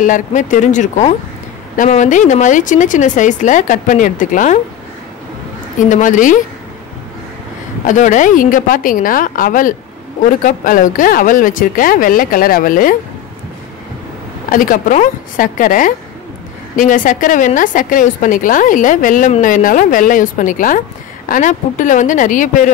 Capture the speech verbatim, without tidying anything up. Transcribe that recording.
எல்லாருக்குமே தெரிஞ்சிருக்கும். நம்ம வந்து இந்த மாதிரி சின்ன சின்ன சைஸில் கட் பண்ணி எடுத்துக்கலாம் இந்த மாதிரி. அதோட இங்கே பார்த்தீங்கன்னா அவல் ஒரு கப் அளவுக்கு அவல் வச்சுருக்கேன், வெள்ளை கலர் அவல். அதுக்கப்புறம் சர்க்கரை. நீங்கள் சர்க்கரை வேணால் சர்க்கரை யூஸ் பண்ணிக்கலாம், இல்லை வெல்லம் வேணாலும் வெல்லம் யூஸ் பண்ணிக்கலாம். ஆனால் புட்டில் வந்து நிறைய பேர்